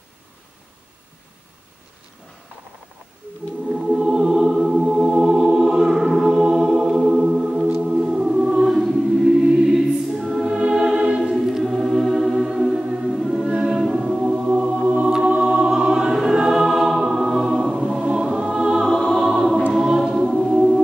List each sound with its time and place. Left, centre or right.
3.6 s music: centre
8.2 s choir: centre
9.5 s choir: centre
9.8 s choir: centre
10.4 s music: right
13.1 s a capella: centre
14.5 s music: right
15.0 s choir: centre
18.9 s music: centre
19.2 s choir: centre